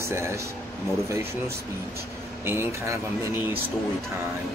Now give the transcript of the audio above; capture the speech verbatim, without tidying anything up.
Sesh, motivational speech, and kind of a mini story time.